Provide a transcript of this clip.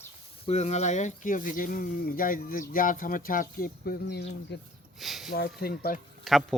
เปลืองอะไรนะเกี่ยวสิจะ ยาธรรมชาติเก็บเปลืองนี่มันก็ ลอยทิ้งไป ครับผม